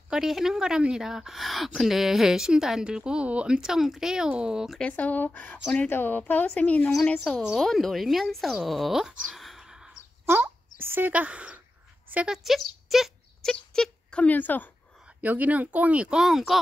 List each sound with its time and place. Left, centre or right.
0.1 s a woman's voice: centre
4.7 s speech: centre
10.2 s a sound: right
11.1 s speech: right
12.3 s a woman's voice: centre
12.8 s wail: centre
13.5 s a sound: centre
14.2 s speech: left
15.2 s speech: right; by 16.5 s centre